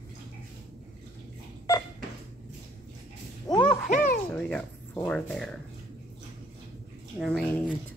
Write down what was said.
Okay, so we got 4 there remaining.